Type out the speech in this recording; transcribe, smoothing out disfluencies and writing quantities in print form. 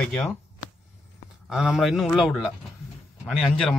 வரைக்கும். அதை நம்மளை இன்னும் உள்ளே விடல. மணி 5:30.